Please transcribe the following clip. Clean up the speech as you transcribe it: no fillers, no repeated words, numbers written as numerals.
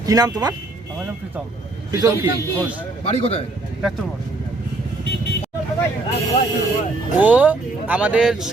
কি নাম তোমার? আমার নাম প্রীতম। প্রীতম কি? ঘোষ। বাড়ি কোথায়? ডাক্তার মোড়। ও আমাদের।